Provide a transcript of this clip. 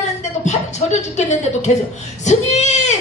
하는데도 팔이 저려 죽겠는데도 계속 스님!